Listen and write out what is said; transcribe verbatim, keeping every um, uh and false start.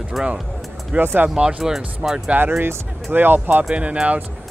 Drone. We also have modular and smart batteries, so they all pop in and out.